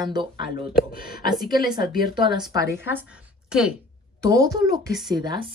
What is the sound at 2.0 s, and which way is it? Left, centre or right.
A woman's voice, centre.